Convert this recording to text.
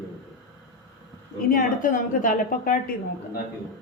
ഇനി അടുത്ത് നമുക്ക് തലപ്പക്കാട്ടി നോക്കാം. ഉണ്ടാക്കി.